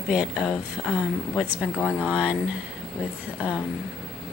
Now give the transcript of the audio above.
Bit of what's been going on with.